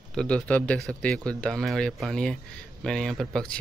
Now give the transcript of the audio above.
तो दोस्तों आप देख सकते हैं ये कुछ दाना है और ये पानी है। मैंने यहाँ पर पक्षी।